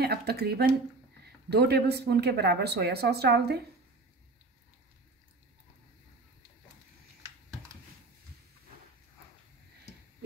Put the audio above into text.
अब तकरीबन 2 टेबलस्पून के बराबर सोया सॉस डाल दें।